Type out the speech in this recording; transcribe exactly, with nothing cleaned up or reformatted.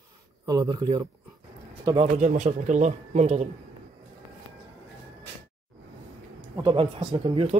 الله يبارك له يا رب. طبعا الرجال ما شاء الله تبارك الله منتظم. وطبعا فحصنا كمبيوتر.